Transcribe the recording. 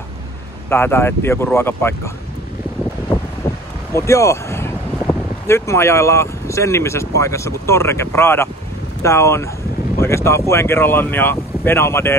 Lähdetään etsiä joku ruokapaikka. Mut joo, nyt majaillaan sen nimisessä paikassa kuin Torrequebrada. Tää on oikeastaan Fuengirolan ja Benalmadenan.